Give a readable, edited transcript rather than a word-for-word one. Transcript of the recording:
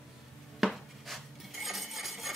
(no speech)